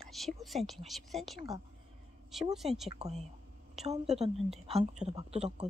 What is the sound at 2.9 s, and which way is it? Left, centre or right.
A woman's voice, centre.